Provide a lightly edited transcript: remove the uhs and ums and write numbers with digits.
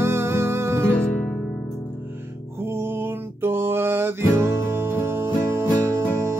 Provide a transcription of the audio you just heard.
Junto a Dios.